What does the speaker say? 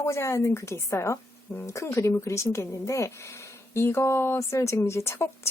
하고자 하는 그게 있어요. 큰 그림을 그리신 게 있는데 이것을 지금 이제 차곡차곡.